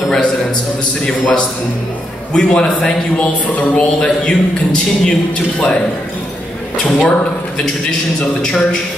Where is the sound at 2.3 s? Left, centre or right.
Left.